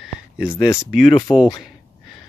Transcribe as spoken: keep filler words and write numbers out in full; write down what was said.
Is this beautiful